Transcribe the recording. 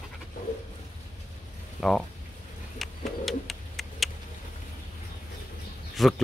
Đó. Rực.